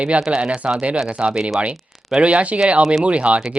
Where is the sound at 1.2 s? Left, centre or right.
Right.